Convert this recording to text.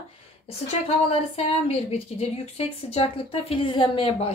Sıcak havaları seven bir bitkidir. Yüksek sıcaklıkta filizlenmeye başlar.